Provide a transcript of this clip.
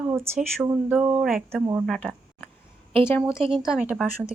হচ্ছে সুন্দর একদম ওড়নাটা। এইটার মধ্যে কিন্তু আমি একটা বাসন্তী।